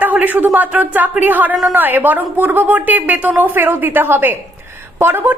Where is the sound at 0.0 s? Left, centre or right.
Right.